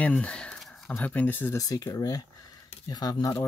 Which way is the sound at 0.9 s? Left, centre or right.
Left.